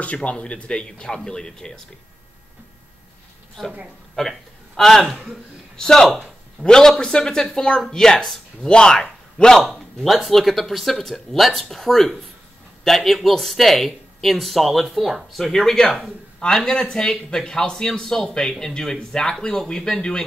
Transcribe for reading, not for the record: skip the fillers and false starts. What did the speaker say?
Two problems we did today, you calculated KSP. So, Okay. Okay. So, will a precipitate form? Yes. Why? Well, let's look at the precipitate. Let's prove that it will stay in solid form. So here we go. I'm going to take the calcium sulfate and do exactly what we've been doing.